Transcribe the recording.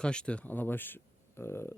Kaçtı. Alabaş.